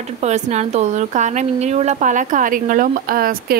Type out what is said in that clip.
Person ആണെന്ന് തോന്നുന്നു. കാരണം ഇങ്ങനെയുള്ള പല കാര്യങ്ങളും.